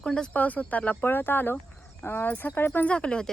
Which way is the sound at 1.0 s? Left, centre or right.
Left.